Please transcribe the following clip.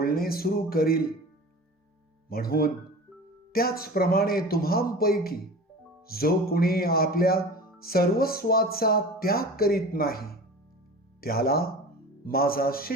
बोलणे सुरू करील. म्हणून त्याचप्रमाणे तुम्हांपैकी जो कुणी आपल्या सर्वस्वाचा त्याग करीत नाही, त्याला माझा.